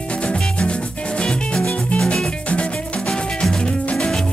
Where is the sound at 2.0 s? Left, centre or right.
Centre.